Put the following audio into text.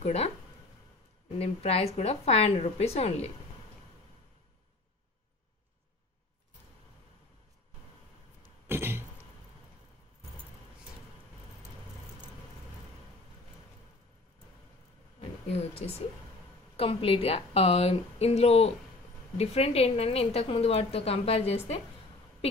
కూడా. దీని ప్రైస్ కూడా 500 రూపీస్ ఓన్లీ. ఇది వచ్చేసి కంప్లీట్గా ఇందులో డిఫరెంట్ ఏంటంటే ఇంతకుముందు వాటితో కంపేర్ చేస్తే.